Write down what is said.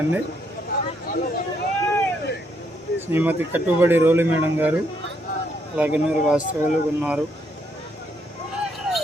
అండి. శ్రీమతి కట్టుబడి రోలి మేడం గారు అలాగే నూరు వాస్తవులు ఉన్నారు.